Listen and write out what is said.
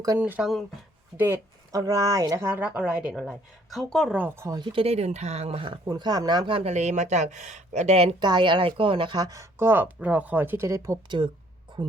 กันทางเดทออนไลน์นะคะ รักออนไลน์เดทออนไลน์เขาก็รอคอยที่จะได้เดินทางมาหาคุณข้ามน้ำข้ามทะเลมาจากแดนไกลอะไรก็นะคะ ก็รอคอยที่จะได้พบเจอคุณ